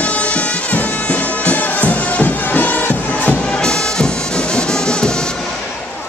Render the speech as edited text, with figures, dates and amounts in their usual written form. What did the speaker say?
(no speech)